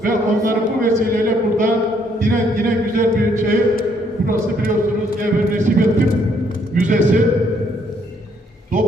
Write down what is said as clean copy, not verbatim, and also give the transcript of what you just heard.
Ve onları bu vesileyle burada yine güzel bir şey. Burası biliyorsunuz Gevher Nesibe Tıp Müzesi.